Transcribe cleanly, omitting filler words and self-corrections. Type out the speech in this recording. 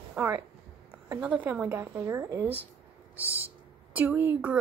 Alright, another Family Guy figure is Stewie.